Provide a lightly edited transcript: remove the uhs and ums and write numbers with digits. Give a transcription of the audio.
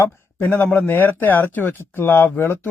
പിന്നെ നമ്മൾ നേരത്തെ അരച്ചു വെച്ചിട്ടുള്ള വെളുത്തുള്ളി.